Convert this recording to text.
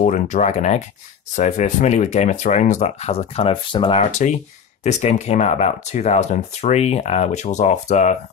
And Dragon Egg. So if you're familiar with Game of Thrones, that has a kind of similarity. This game came out about 2003, which was after